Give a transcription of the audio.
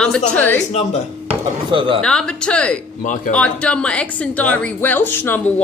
Number two. Number. I prefer that. Number two. Marco. I've done my accent diary Welsh, number one.